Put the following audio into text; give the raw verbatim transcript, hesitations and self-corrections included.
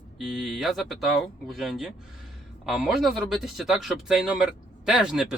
І я запитав в urzędzie, а можна зробити ще так, щоб цей номер теж не писав?